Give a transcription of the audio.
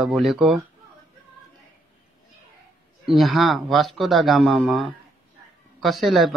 बोलेको। यहाँ वास्को दा गामामा कसैलाई।